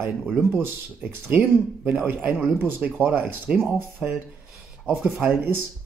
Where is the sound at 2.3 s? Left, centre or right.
Right.